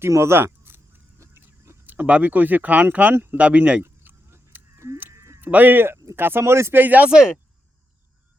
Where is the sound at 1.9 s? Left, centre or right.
Right.